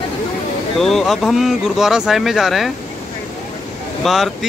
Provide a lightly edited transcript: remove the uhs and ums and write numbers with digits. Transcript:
तो अब हम गुरुद्वारा साहिब में जा रहे हैं। भारतीय।